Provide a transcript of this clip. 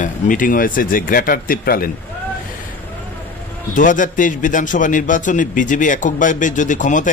meeting হয়েছে যে greater Tipraland 2023 বিধানসভা নির্বাচনে বিজেপি এককভাবে যদি ক্ষমতায়